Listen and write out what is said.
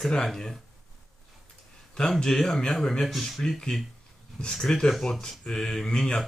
Ekranie, tam gdzie ja miałem jakieś pliki skryte pod.